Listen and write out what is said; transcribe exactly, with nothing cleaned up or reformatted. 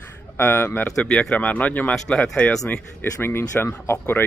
mert a többiekre már nagy nyomást lehet helyezni, és még nincsen akkora.